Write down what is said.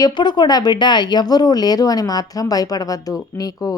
ఎప్పుడు కూడా బిడ్డ ఎవ్వరూ లేరు అని మాత్రం భయపడవద్దు. నీకు.